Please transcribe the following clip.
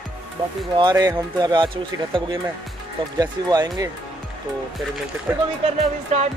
बाकी वो आ रहे हैं, हम तो यहाँ पे आ चुके उसी घर तक हो गए मैं, तो अब जैसे ही वो आएंगे तो फिर मिलते हैं। को भी करना अभी स्टार्ट।